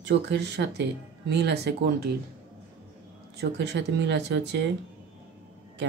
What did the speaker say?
চোখের সাথে মিল আছে কোনটির? চোখের সাথে মিল আছে হচ্ছে।